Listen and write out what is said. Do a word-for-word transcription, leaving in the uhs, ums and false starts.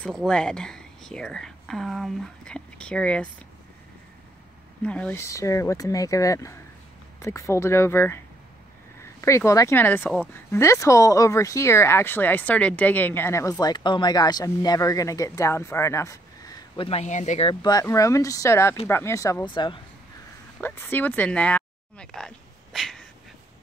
Lead here. Um, kind of curious. I'm not really sure what to make of it. It's like folded over. Pretty cool. That came out of this hole. This hole over here, actually, I started digging and it was like, oh my gosh, I'm never gonna get down far enough with my hand digger. But Roman just showed up. He brought me a shovel, so let's see what's in there. Oh my god.